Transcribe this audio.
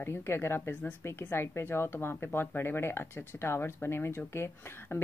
रही हूँ कि अगर आप बिजनेस बे की साइड पे जाओ तो वहाँ पे बहुत बड़े बड़े अच्छे अच्छे टावर्स बने हुए जो कि।